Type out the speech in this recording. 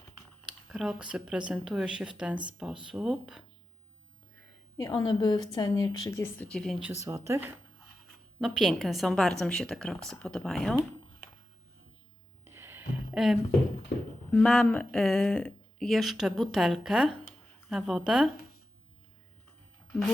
Kroksy prezentują się w ten sposób. I one były w cenie 39 zł. No piękne są, bardzo mi się te kroksy podobają. Mam jeszcze butelkę na wodę.